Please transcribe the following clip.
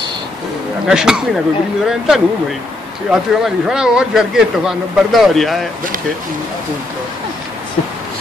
Una cinquina con i primi 30 numeri, altri romani dicevano, oggi al ghetto fanno Bardoria, perché appunto.